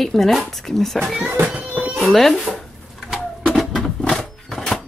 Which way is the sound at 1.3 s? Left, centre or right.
Right.